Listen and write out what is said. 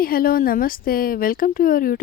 Hello, ನಮಸ್ತೆ, welcome to your YouTube.